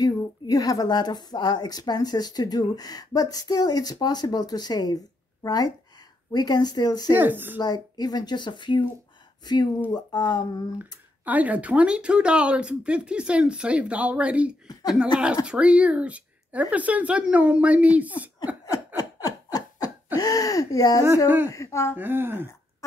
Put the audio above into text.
You have a lot of expenses to do, but still it's possible to save, right? We can still save, like even just a few. I got $22.50 saved already in the last 3 years, ever since I've known my niece. Yeah, so.